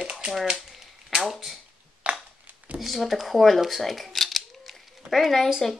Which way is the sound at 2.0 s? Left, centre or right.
Right.